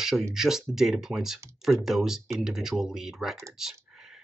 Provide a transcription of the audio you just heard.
Show you just the data points for those individual lead records.